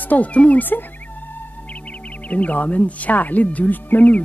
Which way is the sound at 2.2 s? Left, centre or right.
Left.